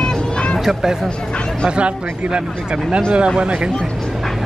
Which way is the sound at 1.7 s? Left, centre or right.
Right.